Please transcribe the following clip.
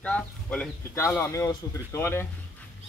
O les explicás a los amigos suscriptores.